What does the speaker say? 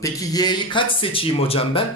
Peki y'yi kaç seçeyim hocam ben?